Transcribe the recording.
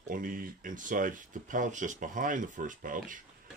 On the inside the pouch that's behind the first pouch,